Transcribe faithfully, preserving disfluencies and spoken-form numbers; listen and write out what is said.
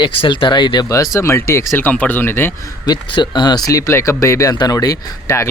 Excel ಥರ ಇದೆ bus. Multi X L comfort zone ಇದೆ. With "Sleep like a baby" ಅಂತ ನೋಡಿ ಟ್ಯಾಗ್.